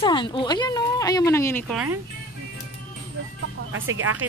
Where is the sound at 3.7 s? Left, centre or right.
Right.